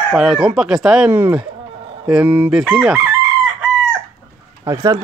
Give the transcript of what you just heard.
Para el compa que está en Virginia. Aquí están.